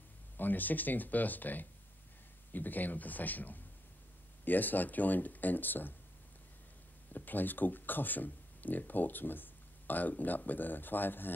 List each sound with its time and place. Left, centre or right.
0.4 s speech: left
7.1 s speech: left